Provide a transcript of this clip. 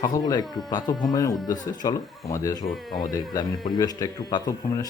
সকালবেলা একটু প্রাতঃভ্রমণের উদ্দেশ্যে চলো তোমাদের আমাদের গ্রামীণ পরিবেশটা একটু প্রাতঃভ্রমণের।